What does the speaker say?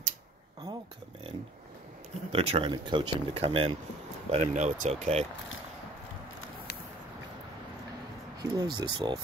I'll come in. They're trying to coach him to come in, let him know it's okay. He loves this little